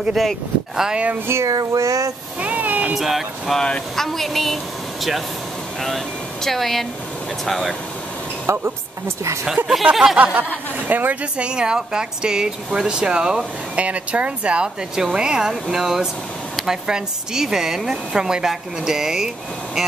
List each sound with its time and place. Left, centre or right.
0.1 s speech: centre
0.8 s speech: centre
1.1 s a sound: right
1.4 s a sound: right
2.4 s cat: right
2.9 s speech: centre
3.5 s speech: centre
3.9 s speech: centre
5.8 s speech: centre
8.5 s a woman's voice: right
9.8 s speech: centre
10.1 s speech: right
11.3 s speech: centre